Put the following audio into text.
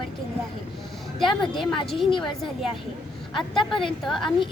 केली आहे. त्यामध्ये माझीही निवड झाली आहे. आत्तापर्यंत आम्ही.